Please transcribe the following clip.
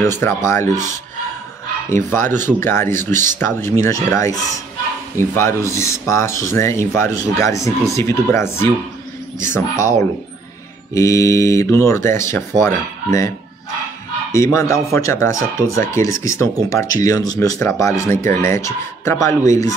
Meus trabalhos em vários lugares do estado de Minas Gerais, em vários espaços, né? Em vários lugares, inclusive do Brasil, de São Paulo e do Nordeste afora, né? E mandar um forte abraço a todos aqueles que estão compartilhando os meus trabalhos na internet. Trabalho eles.